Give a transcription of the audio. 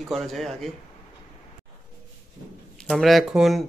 করা যায় আগে। আমরা এখন